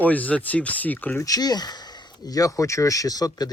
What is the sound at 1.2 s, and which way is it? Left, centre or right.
Speech, left.